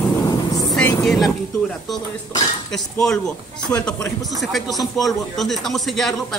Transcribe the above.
Selle la pintura, todo esto es polvo suelto. Por ejemplo, estos efectos son polvo, entonces necesitamos sellarlo para